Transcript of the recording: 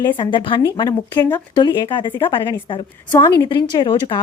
సందర్భాన్ని మనం ముఖ్యంగా తొలి ఏకాదశిగా పరిగణిస్తారు. స్వామి నిద్రించే రోజు.